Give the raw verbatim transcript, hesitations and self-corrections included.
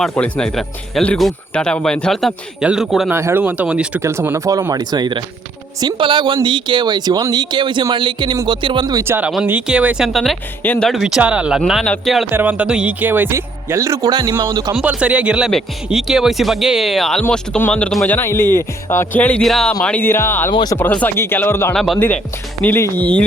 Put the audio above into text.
ಮಾಡ್ಕೊಳ್ಳಿ ಸ್ನೇಹಿತರೆ. ಎಲ್ರಿಗೂ ಟಾಟಾ ಬಾಯ್ ಅಂತ ಹೇಳ್ತಾ, ಎಲ್ಲರೂ ಕೂಡ ನಾನು ಹೇಳುವಂಥ ಒಂದಿಷ್ಟು ಕೆಲಸವನ್ನು ಫಾಲೋ ಮಾಡಿ ಸ್ನೇಹಿತರೆ. ಸಿಂಪಲ್ ಆಗಿ ಒಂದು E K Y C ಒಂದು E K Y C ಮಾಡಲಿಕ್ಕೆ ನಿಮ್ಗೆ ಗೊತ್ತಿರುವಂಥ ವಿಚಾರ. ಒಂದು E K Y C ಅಂತಂದರೆ ಏನು ದೊಡ್ಡ ವಿಚಾರ ಅಲ್ಲ. ನಾನು ಅದಕ್ಕೆ ಹೇಳ್ತಾ ಇರುವಂಥದ್ದು, E K Y C ಎಲ್ಲರೂ ಕೂಡ ನಿಮ್ಮ ಒಂದು ಕಂಪಲ್ಸರಿಯಾಗಿ ಇರಲೇಬೇಕು. E K Y C ಬಗ್ಗೆ ಆಲ್ಮೋಸ್ಟ್ ತುಂಬ ಅಂದ್ರೆ ತುಂಬ ಜನ ಇಲ್ಲಿ ಆ, ಕೇಳಿದ್ದೀರಾ, ಮಾಡಿದ್ದೀರಾ. ಆಲ್ಮೋಸ್ಟ್ ಪ್ರೊಸೆಸ್ ಆಗಿ ಕೆಲವರದ್ದು ಹಣ ಬಂದಿದೆ. ಇಲ್ಲಿ.